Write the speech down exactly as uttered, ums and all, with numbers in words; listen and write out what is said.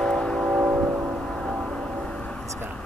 It's got